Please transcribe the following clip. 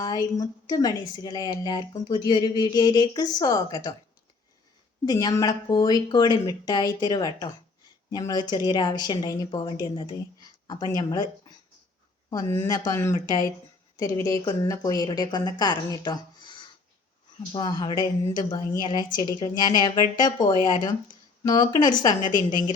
Hi മുത്തുമണീസുകളെ, എല്ലാവർക്കും പുതിയൊരു വീഡിയോയിലേക്ക് സ്വാഗതം. ഇത് നമ്മളെ കോഴിക്കോട് മിഠായി തെരുവാട്ടോ. നമ്മൾ ചെറിയൊരു ആവശ്യം ഉണ്ടായിന് പോവേണ്ടി വന്നത്. അപ്പം നമ്മൾ ഒന്നപ്പം മിഠായി തെരുവിലേക്കൊന്ന് പോയി അതിലൂടെയൊക്കെ ഒന്ന് കറങ്ങിട്ടോ. അപ്പോൾ അവിടെ എന്ത് ഭംഗിയല്ലേ ചെടികൾ. ഞാൻ എവിടെ പോയാലും നോക്കണ ഒരു സംഗതി ഉണ്ടെങ്കിൽ.